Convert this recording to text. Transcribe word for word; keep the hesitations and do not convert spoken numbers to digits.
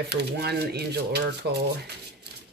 For one angel oracle.